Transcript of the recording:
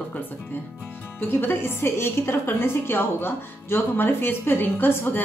कर सकते हैं, क्योंकि पता है इससे एक ही तरफ करने से क्या होगा, जो अब हमारे फेस पे रिंकल्स वगैरह।